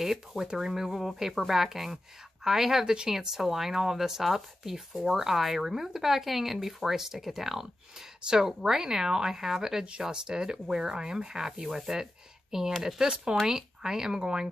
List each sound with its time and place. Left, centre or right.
0.0 s speech: centre